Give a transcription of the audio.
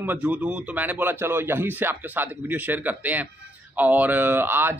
मौजूद हूँ, तो मैंने बोला चलो यहीं से आपके साथ एक वीडियो शेयर करते हैं। और आज।